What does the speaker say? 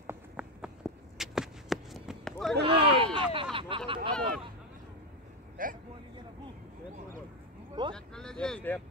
Step.